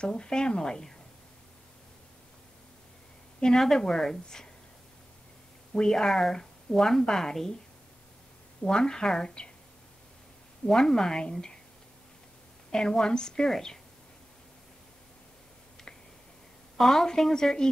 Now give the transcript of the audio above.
Family. In other words, we are one body, one heart, one mind, and one spirit. All things are